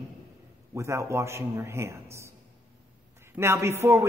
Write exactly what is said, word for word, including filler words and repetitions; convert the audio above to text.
Without washing your hands. Now, before we